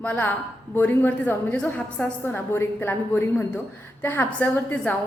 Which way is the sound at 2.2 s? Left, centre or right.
Left.